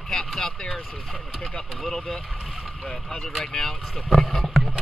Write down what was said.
Caps out there, so it's starting to pick up a little bit, but as of right now, it's still pretty comfortable.